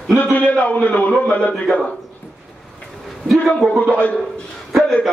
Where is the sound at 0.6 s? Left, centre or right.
Left.